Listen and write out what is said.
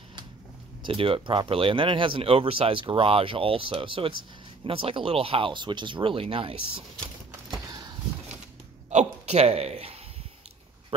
to do it properly. And then it has an oversized garage also. So it's, you know, it's like a little house, which is really nice. Okay.